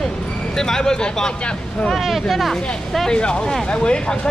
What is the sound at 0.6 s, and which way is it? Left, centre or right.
Speech, centre.